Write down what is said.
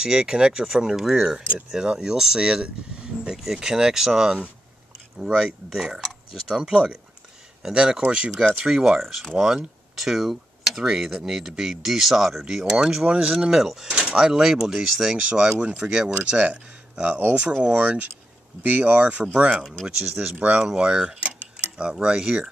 RCA connector from the rear. You'll see it. It connects on right there. Just unplug it. And then, of course, you've got three wires. 1, 2, 3 that need to be desoldered. The orange one is in the middle. I labeled these things so I wouldn't forget where it's at. O for orange, BR for brown, which is this brown wire right here.